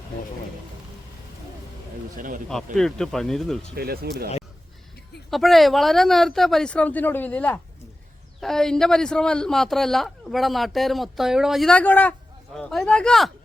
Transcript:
അപ്പിയിട്ട് പനീര് തെളിച്ചു. അപ്പോഴേ വളരെ നേരത്തെ പരിശ്രമത്തിനൊടുവിൽ അല്ലേ? എന്റെ പരിശ്രമം മാത്രമല്ല, ഇവിടെ നാട്ടുകാർ മൊത്തം. ഇവിടെ മജിതാക്ക, ഇവിടെ മജിതാക്ക.